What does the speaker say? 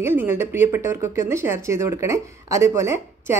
നിങ്ങളുടെ പ്രിയപ്പെട്ടവർക്കൊക്കെ ഒന്ന് ഷെയർ ചെയ്ത് കൊടുക്കണേ. അതേപോലെ.